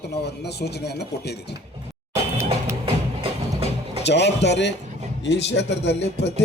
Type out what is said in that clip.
ನಾವು ಅದನ್ನು ಸೂಚನೆಯನ್ನು ಕೊಟ್ಟಿದ್ದೀವಿ. ಜವಾಬ್ದಾರಿ ಈ ಕ್ಷೇತ್ರದಲ್ಲಿ ಪ್ರತಿ.